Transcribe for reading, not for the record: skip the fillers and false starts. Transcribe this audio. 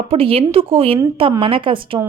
అప్పుడు ఎందుకు ఇంత మన కష్టం?